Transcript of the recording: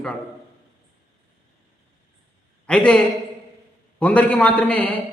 కాడు. అయితే కొందరికి మాత్రమే.